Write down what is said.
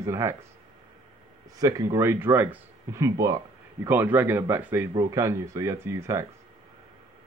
Hacks. Second grade drags. But you can't drag in a backstage, bro, can you? So you had to use hacks.